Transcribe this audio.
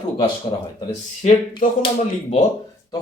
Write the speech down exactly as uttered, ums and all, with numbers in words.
প্রকাশ করা হয়। তাহলে সেট যখন আমরা লিখব।